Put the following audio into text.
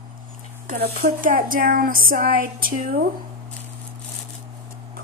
Gonna put that down aside too.